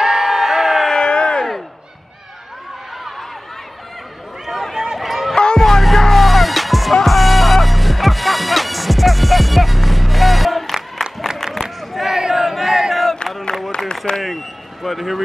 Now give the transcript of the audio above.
Hey! Oh my God! Ah! I don't know what they're saying, but here we